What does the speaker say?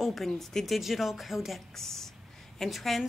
Opened the digital codex and